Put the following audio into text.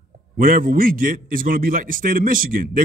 Whatever we get is going to be like the state of Michigan. They're